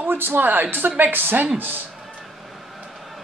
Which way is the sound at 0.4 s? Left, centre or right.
Right.